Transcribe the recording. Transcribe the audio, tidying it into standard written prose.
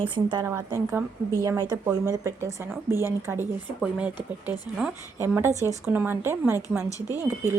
వేసిన తర్వాత ఇంకా బియ్యం అయితే పొయ్యి మీద పెట్టేశాను. బియ్యాన్ని కడిగేసి పొయ్యి మీద అయితే పెట్టేశాను. ఎమ్మట చేసుకున్నామంటే మనకి మంచిది. ఇంకా పిల్లలు.